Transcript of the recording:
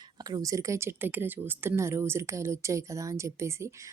అక్కడ ఉసిరికాయ చెట్టు దగ్గర చూస్తున్నారు, ఉసిరికాయలు వచ్చాయి కదా అని చెప్పేసి.